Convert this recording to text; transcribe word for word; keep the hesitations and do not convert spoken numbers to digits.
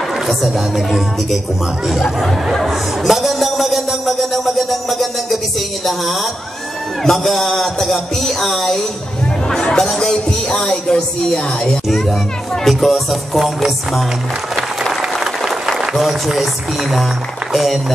Kasalanan niyo, hindi kayo kumain. Magandang, magandang, magandang, magandang, magandang gabi sa inyo lahat. Mga taga P I, Barangay P I Garcia. Ayan. Because of Congressman Roger Espina and